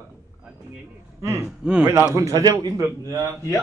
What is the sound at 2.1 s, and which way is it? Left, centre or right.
Speech, right.